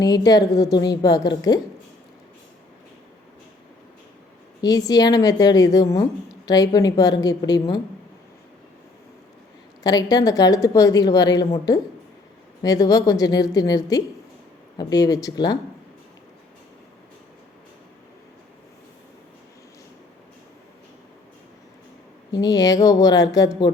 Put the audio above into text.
நீட்டாக இருக்குது துணி பார்க்குறக்கு. ஈஸியான மெத்தேடு இதுவும் ட்ரை பண்ணி பாருங்கள். இப்படியும் கரெக்டாக அந்த கழுத்து பகுதியில் வரையில் மட்டும் மெதுவாக கொஞ்சம் நிறுத்தி நிறுத்தி அப்படியே வச்சுக்கலாம். இனி ஏகோ போகிற அர்க்காத்து போட்டு.